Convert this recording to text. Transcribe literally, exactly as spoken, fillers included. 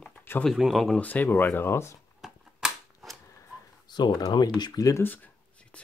Ich hoffe, sie bringen irgendwann noch Saber Rider raus. So, dann haben wir hier die Spieledisc. Sieht